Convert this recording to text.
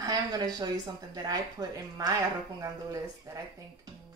I am going to show you something that I put in my arroz con gandules that I think